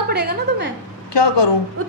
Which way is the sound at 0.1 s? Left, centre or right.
Right.